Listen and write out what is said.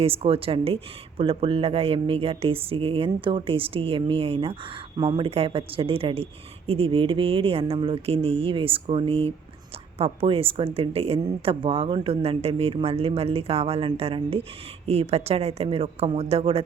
చేసుకోవచ్చండి. పుల్ల పుల్లగా, ఎమ్మీగా, టేస్టీగా, ఎంతో టేస్టీ ఎమ్మీ అయిన మామిడికాయ పచ్చడి రెడీ. ఇది వేడివేడి అన్నంలోకి నెయ్యి వేసుకొని పప్పు వేసుకొని తింటే ఎంత బాగుంటుందంటే మీరు మళ్ళీ మళ్ళీ కావాలంటారండి. ఈ పచ్చడి అయితే మీరు ఒక్క ముద్ద కూడా.